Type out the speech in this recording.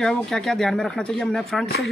है वो क्या क्या ध्यान में रखना चाहिए। हमने फ्रंट से।